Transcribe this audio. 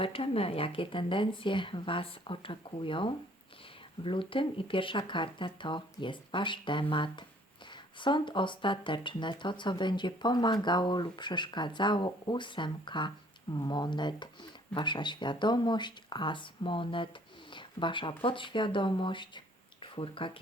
Zobaczymy, jakie tendencje Was oczekują w lutym i pierwsza karta to jest Wasz temat. Sąd ostateczny, to co będzie pomagało lub przeszkadzało, ósemka monet. Wasza świadomość, as monet, Wasza podświadomość, czwórka.